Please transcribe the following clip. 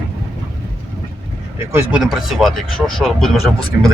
Якось будемо працювати. Якщо що, будемо вже в Бузькому.